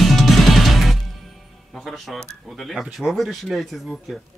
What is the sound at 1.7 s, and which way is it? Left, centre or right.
Speech, centre.